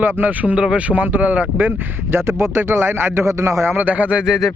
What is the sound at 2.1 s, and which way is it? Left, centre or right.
Speech, right.